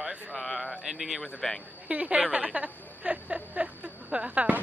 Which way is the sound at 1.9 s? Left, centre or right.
Right.